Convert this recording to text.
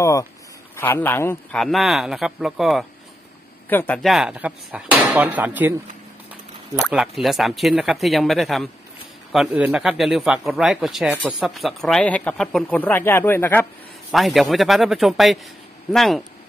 ผานหลังผานหน้านะครับ แล้วก็ เครื่องตัดหญ้านะครับอุปกรณ์3ชิ้น หลักๆ เหลือ3ชิ้นนะครับ ที่ยังไม่ได้ทำ ก่อนอื่นนะครับอย่าลืมฝากกดไลค์กดแชร์กด Subscribe ให้กับพัดพลคนรากหญ้าด้วยนะครับไปเดี๋ยวผมจะพาท่านผู้ชมไป นั่ง